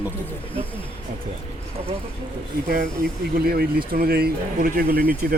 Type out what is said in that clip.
আচ্ছা, এইগুলি ওই লিস্ট অনুযায়ী পরিচয়গুলি নিশ্চিত।